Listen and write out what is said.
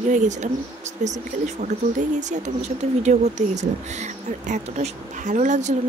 হয়ে গেছিলাম, specifically photo তুলতেই গেছি আর তোমাদের সাথে ভিডিও করতে গেছিলাম। আর এতটা ভালো লাগছিলো না।